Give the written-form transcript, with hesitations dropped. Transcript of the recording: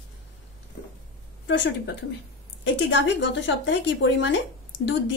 প্রশ্নটি প্রথমে, একটি গাভী গত সপ্তাহে কি পরিমাণে দুধ